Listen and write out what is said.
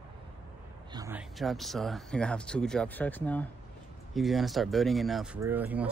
I'm like, dropped, so we gonna have two drop trucks now. He's gonna start building it now for real. He wants.